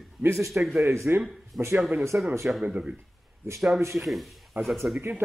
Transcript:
מי זה שתי גדיי עזים? משיח בן יוסף ומשיח בן דוד. זה שתי המשיחים. אז הצדיקים.